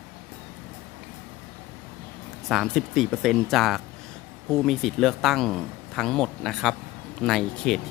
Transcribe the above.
34%จาก ผู้มีสิทธิ์เลือกตั้งทั้งหมดนะครับ ในเขต